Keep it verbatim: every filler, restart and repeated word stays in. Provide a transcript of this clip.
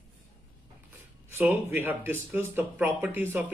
So we have discussed the properties of